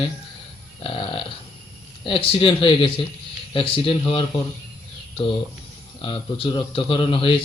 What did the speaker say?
Accident হয়ে গেছে। Accident হওয়ার পর তো প্রচুর রক্তক্ষরণ হয়েছে।